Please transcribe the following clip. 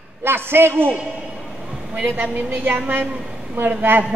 La Segu. Bueno, también me llaman Mordaza.